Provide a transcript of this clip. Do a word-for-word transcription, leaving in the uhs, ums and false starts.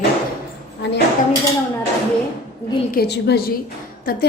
आणि आता मी बनवणार आहे गिलक्याची भजी. तर ते.